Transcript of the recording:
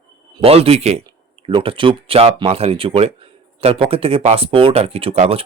বল তুই কে? লোকটা চুপচাপ মাথা নিচু করে তার পকেট থেকে পাসপোর্ট আর কিছু কাগজ।